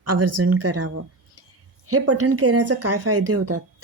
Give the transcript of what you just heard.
आवर्जून करावं. हे पठण करण्याचं काय फायदे होतात?